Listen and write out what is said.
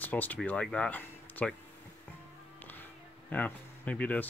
Supposed to be like that. It's like, yeah, maybe it is.